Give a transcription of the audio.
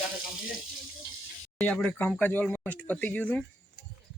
આપણે કામકાજ ઓલમોસ્ટ પતી ગયું હતું.